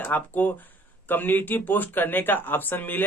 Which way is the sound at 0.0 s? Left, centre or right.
Left.